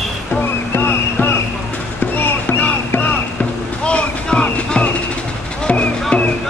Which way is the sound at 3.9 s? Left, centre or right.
Left.